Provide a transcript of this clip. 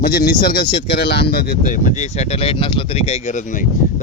म्हणजे निसर्ग शेतकऱ्याला अंदाज येतोय, म्हणजे सॅटेलाईट नसलं तरी काही गरज नाही.